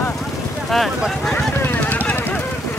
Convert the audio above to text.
ஆ.